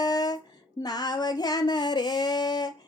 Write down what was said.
नाव घ्यान रे.